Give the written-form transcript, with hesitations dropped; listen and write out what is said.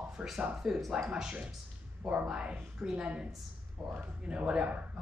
For some foods like mushrooms or my green onions or, you know, whatever.